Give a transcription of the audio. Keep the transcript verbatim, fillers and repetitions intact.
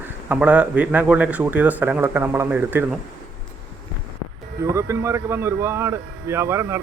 നമ്മൾ Vietnam കോളനിയൊക്കെ shoot ചെയ്ത സ്ഥലങ്ങളൊക്കെ നമ്മളന്ന് എടുത്തിരുന്നു. യൂറോപ്യന്മാരൊക്കെ വന്ന് ഒരുപാട് വ്യാപാരം.